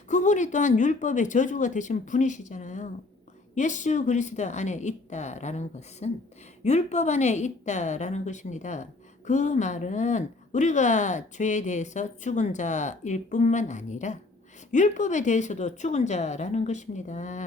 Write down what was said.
그분이 또한 율법의 저주가 되신 분이시잖아요. 예수 그리스도 안에 있다라는 것은 율법 안에 있다라는 것입니다. 그 말은 우리가 죄에 대해서 죽은 자일 뿐만 아니라 율법에 대해서도 죽은 자라는 것입니다.